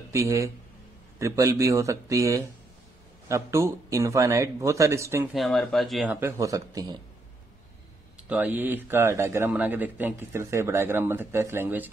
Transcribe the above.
सकती है, ट्रिपल भी हो सकती है, up to infinite बहुत सारी स्ट्रिंग्स हैं हमारे पास जो यहाँ पे हो सकती हैं। तो आइए इसका डायग्राम बना के देखते हैं किस तरह से डायग्राम बन सकता है इस लैंग्वेज।